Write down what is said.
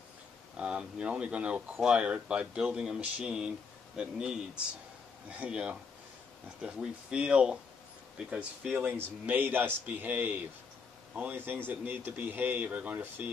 You're only going to acquire it by building a machine that needs, you know, that we feel, because feelings made us behave. Only things that need to behave are going to feel.